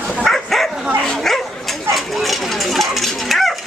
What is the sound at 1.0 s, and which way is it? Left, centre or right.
Speech, centre.